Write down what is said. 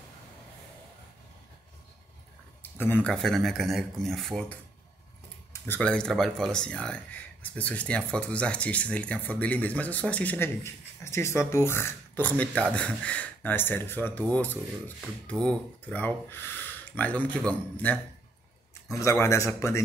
Tomando café na minha caneca com minha foto. Meus colegas de trabalho falam assim, ah, as pessoas têm a foto dos artistas, ele tem a foto dele mesmo. Mas eu sou artista, né, gente? Artista, sou ator, atormentado. Não, é sério, eu sou ator, sou produtor cultural. Mas vamos que vamos, né? Vamos aguardar essa pandemia.